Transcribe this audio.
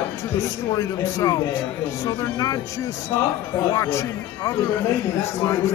To the story themselves. So they're not just watching other people's lives.